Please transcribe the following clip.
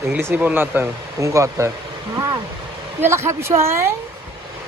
English नहीं बोलना आता है तुमको? आता है? हाँ, ये लखा है।